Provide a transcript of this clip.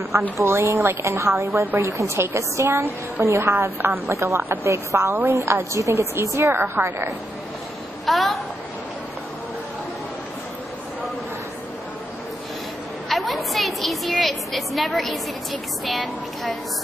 On bullying, like in Hollywood, where you can take a stand when you have like a big following, do you think it's easier or harder? I wouldn't say it's easier. It's never easy to take a stand because